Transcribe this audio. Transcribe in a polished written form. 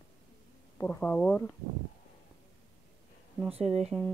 Por favor, no se dejen.